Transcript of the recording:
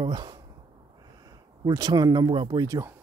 울창한 나무가 보이죠.